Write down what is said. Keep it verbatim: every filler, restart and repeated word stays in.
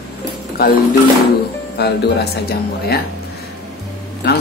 Kaldu, kaldu rasa jamur ya.